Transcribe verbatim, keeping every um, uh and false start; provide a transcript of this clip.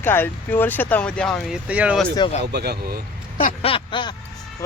काय प्युअर शेतामध्ये आम्ही इथं येळ बसतो का? बघा हो.